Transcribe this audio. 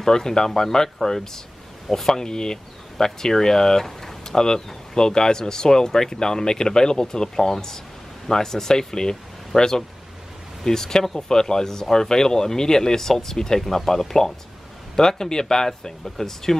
Broken down by microbes or fungi, bacteria, other little guys in the soil, break it down and make it available to the plants nice and safely. Whereas these chemical fertilizers are available immediately as salts to be taken up by the plant. But that can be a bad thing because too